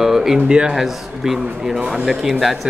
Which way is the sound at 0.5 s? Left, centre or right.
Centre.